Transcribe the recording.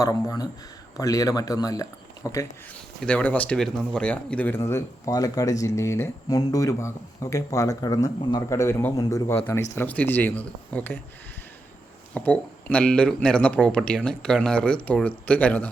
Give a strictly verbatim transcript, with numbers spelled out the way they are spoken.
പറമ്പാണ്, പള്ളിയിലോ മറ്റൊന്നല്ല. Okay, ഇതെവിടെ first വരുന്നതെന്ന് പറയാം. ഇത് വരുന്നത് പാലക്കാട് ജില്ലയിലെ മുണ്ടൂർ ഭാഗം. ഓക്കെ, പാലക്കാട് നിന്ന് മണ്ണാർക്കാട് വരുമ്പോൾ മുണ്ടൂർ ഭാഗത്താണ് ഈ സ്ഥലം സ്ഥിതി ചെയ്യുന്നത്. ഓക്കെ, അപ്പോൾ നല്ലൊരു നിരന്ന പ്രോപ്പർട്ടിയാണ്. കിണർ, തൊഴുത്ത്, കാര്യങ്ങൾ.